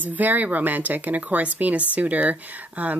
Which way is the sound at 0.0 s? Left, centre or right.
Right.